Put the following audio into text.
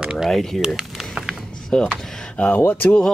Right here. So, what Toolhouse